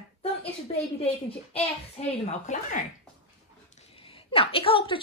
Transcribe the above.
Dan is het babydekentje echt helemaal klaar. Nou, ik hoop dat